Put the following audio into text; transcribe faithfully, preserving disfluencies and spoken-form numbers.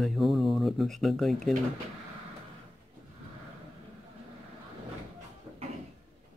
Jouluodotusta kaikille.